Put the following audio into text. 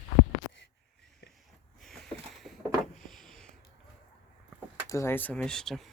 Tutaj są jeszcze.